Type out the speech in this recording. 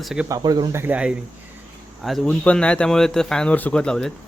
सगळे पापड करून टाकले आहे. आज ऊन पण नाही, त्यामुळे ते फॅनवर सुकत लावलेत.